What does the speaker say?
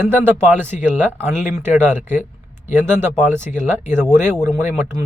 எந்தெந்த பாலிசிகளில் அன்லிமிட்டடாக இருக்குது, எந்தெந்த பாலிசிகளில் இதை ஒரே ஒரு முறை மட்டும்.